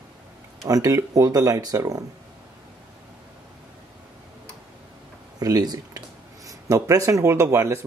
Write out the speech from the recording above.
until all the lights are on. Release it. Now press and hold the wireless